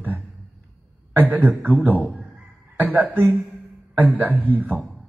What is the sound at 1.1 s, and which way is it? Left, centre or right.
A man's voice, right.